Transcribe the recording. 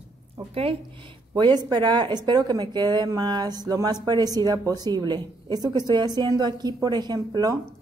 ¿Ok? Voy a esperar, espero que me quede lo más parecida posible. Esto que estoy haciendo aquí, por ejemplo,